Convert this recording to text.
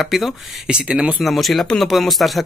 Rápido, y si tenemos una mochila pues no podemos estar